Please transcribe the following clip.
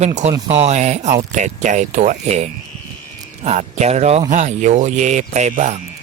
เป็นคนงอแงเอาแต่ใจตัวเอง อาจจะร้องไห้โยเยไปบ้าง